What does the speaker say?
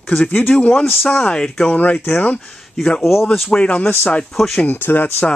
Because if you do one side going right down, you got all this weight on this side pushing to that side.